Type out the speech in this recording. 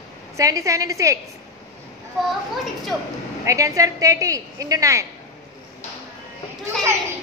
77 into 6. 4 4 6 2. Right answer. 30 into 9. 270.